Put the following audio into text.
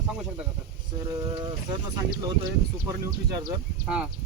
सांगू शकता का सर? सरनं सांगितलं होतं एक super nutri charger.